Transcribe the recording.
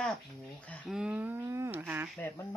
าบหมูค่ะ เหรอคะ แบบมัน